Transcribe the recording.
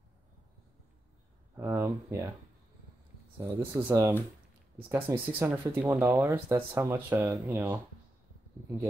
Yeah. So this is this cost me $651. That's how much you know, you can get.